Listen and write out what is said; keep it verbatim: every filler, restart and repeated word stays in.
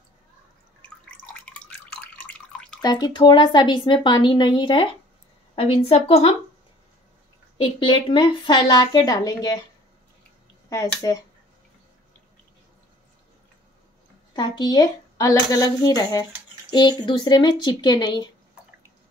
ताकि थोड़ा सा भी इसमें पानी नहीं रहे। अब इन सबको हम एक प्लेट में फैला के डालेंगे ऐसे, ताकि ये अलग अलग ही रहे, एक दूसरे में चिपके नहीं।